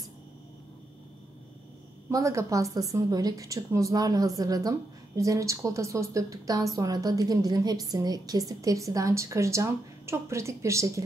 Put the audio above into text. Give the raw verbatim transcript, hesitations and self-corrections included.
Malaga pastasını böyle küçük muzlarla hazırladım. Üzerine çikolata sos döktükten sonra da dilim dilim hepsini kesip tepsiden çıkaracağım. Çok pratik bir şekilde.